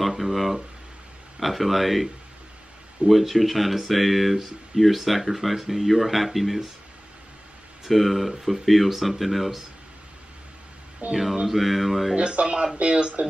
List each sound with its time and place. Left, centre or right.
0.1 s a sound: centre
1.4 s speech: centre
3.1 s speech: centre
7.8 s speech: centre
11.0 s speech: right
11.4 s speech: centre
12.2 s speech: right
13.2 s speech: right